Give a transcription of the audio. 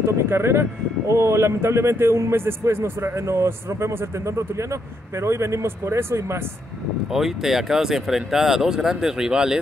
Mi carrera, o lamentablemente un mes después nos rompemos el tendón rotuliano, pero hoy venimos por eso y más. Hoy te acabas de enfrentar a dos grandes rivales.